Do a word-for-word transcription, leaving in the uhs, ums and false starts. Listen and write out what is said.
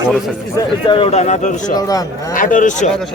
আঠারোশো, আঠারোশো।